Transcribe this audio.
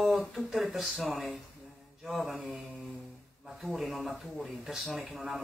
Tutte le persone, giovani, maturi, non maturi, persone che non amano.